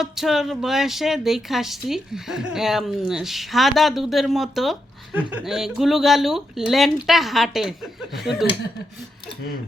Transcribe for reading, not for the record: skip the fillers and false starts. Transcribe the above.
বছর বয়সে দেখে আসছি সাদা দুধের মতো গুলুগালু ল্যাংটা হাঁটে শুধু।